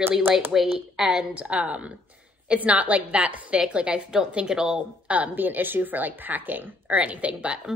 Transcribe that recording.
Really lightweight, and it's not like that thick. Like I don't think it'll be an issue for like packing or anything, but I'm